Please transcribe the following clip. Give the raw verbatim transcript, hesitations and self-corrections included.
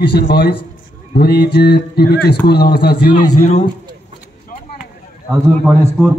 Kishan boys. दोन्हीचे टीमीचे score जावन आसा zero zero. अजून कोणे स्कोर.